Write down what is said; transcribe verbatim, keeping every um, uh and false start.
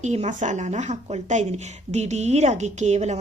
ಈ ಮಸಾಲಾನ ಹಾಕ್ಕೊಳ್ತಾ ಇದ್ದೀನಿ. ದಿಢೀರಾಗಿ ಕೇವಲ.